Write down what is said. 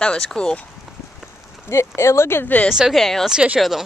That was cool. Look at this. Okay, let's go show them.